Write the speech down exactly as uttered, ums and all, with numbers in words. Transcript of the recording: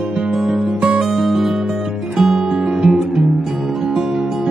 (no speech)